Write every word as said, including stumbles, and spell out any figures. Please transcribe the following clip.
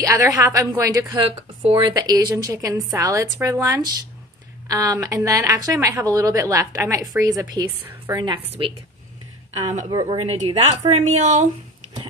The other half I'm going to cook for the Asian chicken salads for lunch. Um, and then actually I might have a little bit left. I might freeze a piece for next week. Um, we're, we're gonna do that for a meal.